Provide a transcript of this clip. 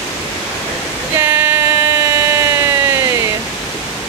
Yay!